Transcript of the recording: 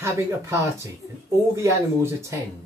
Having a party and all the animals attend.